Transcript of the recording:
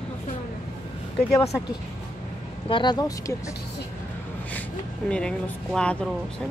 ¿Qué llevas aquí? Agarra dos, ¿quieres? Miren los cuadros.